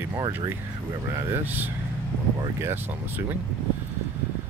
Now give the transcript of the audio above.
Marjorie, whoever that is. One of our guests, I'm assuming.